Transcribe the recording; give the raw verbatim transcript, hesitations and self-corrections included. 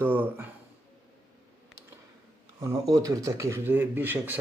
То воно отвір такий, що більше як.